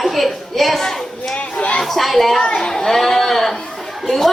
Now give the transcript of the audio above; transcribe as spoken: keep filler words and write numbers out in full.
อังกฤษ yes ใช่แล้วอ่าหรือว่า